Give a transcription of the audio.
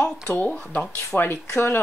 Contour, donc il faut aller colorer.